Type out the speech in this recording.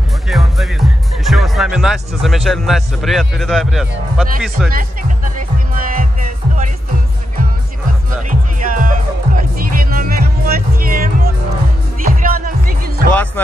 Окей, он завис. Еще с нами Настя, замечательная Настя. Привет, передавай привет. Подписывайтесь. Настя, которая снимает сторис в Инстаграм. Типа, смотрите, я в квартире номер 8. Здесь рядом сидит. Классно.